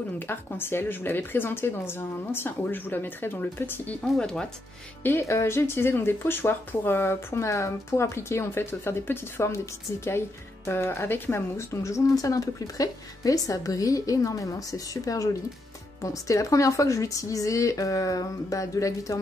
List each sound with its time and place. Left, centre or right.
0.2 s speech: left
4.2 s speech: centre
5.3 s speech: left